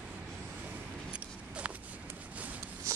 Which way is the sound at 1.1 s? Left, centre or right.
Centre.